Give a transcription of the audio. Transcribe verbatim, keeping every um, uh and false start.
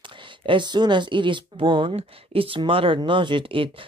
As soon as it is born, its mother nudges it.